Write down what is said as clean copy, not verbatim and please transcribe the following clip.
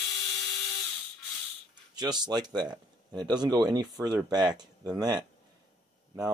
Just like that. And it doesn't go any further back than that. Now